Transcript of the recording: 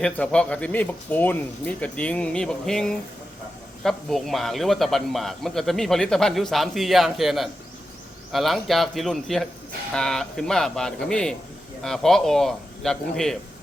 เฮ็ดเฉพาะก็จะมีบักปูน มีกระดิ่งมีบักหิง กับโบกหมากหรือว่าตะบันหมาก มันก็จะมีผลิตภัณฑ์อยู่3-4อย่างแค่นั้น หลังจากที่รุ่นที่หาขึ้นมาบาทก็มีผอ.จากกรุงเทพ.